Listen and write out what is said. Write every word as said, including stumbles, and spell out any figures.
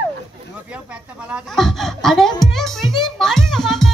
දුවපියව පැත්ත පළාතක. අනේ මේ මිනි මරනවා.